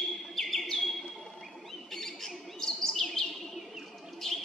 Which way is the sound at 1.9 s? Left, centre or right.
Centre.